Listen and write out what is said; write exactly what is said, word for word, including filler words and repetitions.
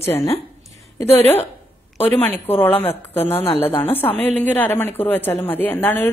തന്നെ ഇതൊരു ഒരു മണിക്കൂറോളം വെക്കുന്നത് നല്ലതാണ്. സമയമില്ലെങ്കിൽ ഒരു അരമണിക്കൂർ വെച്ചാലും മതി. എന്താണ് ഒരു